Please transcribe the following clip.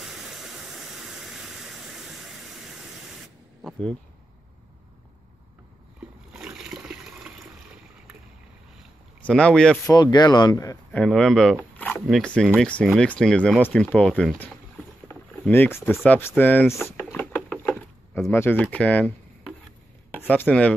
So now we have 4 gallon, and remember, mixing, mixing, mixing is the most important. Mix the substance as much as you can. Substance have